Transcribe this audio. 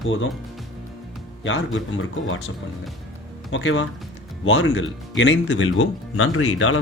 போதும். யாருக்கு விருப்பம் இருக்கோ வாட்ஸ்அப் பண்ணுங்கள். ஓகேவா? வாருங்கள், இணைந்து வெல்வோம். நன்றி. டாலர்.